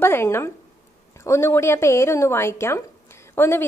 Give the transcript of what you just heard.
9 എണ്ണം. ഒന്നുകൂടി ആ പേരൊന്ന് വായിക്കാം. ഒന്ന്.